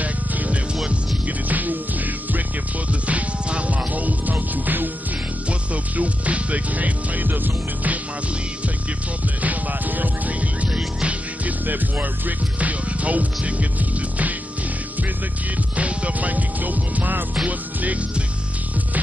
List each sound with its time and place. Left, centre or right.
0.0 s music: right
2.9 s music: right
5.5 s music: right
7.2 s music: right
9.4 s music: right
10.8 s music: right
11.4 s music: right
15.7 s music: right